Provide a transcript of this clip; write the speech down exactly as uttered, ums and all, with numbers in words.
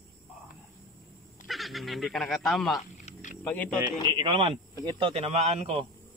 Hmm, hindi ka nakatama. Pag ito, tin- Eh, i- ikaw naman. pag ito tinamaan ko.